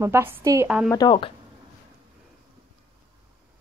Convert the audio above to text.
My bestie and my dog.